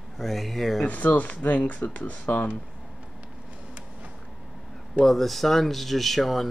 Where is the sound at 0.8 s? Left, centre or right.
Left.